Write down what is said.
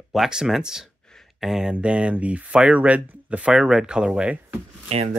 Black cements, and then the fire red colorway, and